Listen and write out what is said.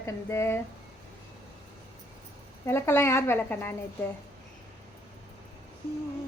விளக்குனது? விளக்கெல்லாம் யார் விளக்கணா நேற்று?